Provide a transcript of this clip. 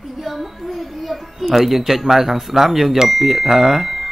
ហើយយើងចុចម៉ៅខាងស្ដាំយើងយកពាក្យថា